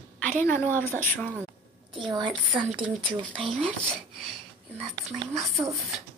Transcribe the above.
I did not know I was that strong. Do you want something to play with? And that's my muscles.